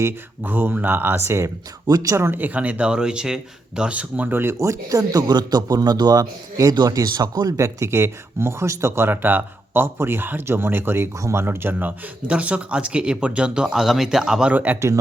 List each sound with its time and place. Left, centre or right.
0.0 s speech: right
1.9 s speech: right
2.3 s speech: right
7.5 s speech: right; by 14.5 s centre
14.5 s speech: right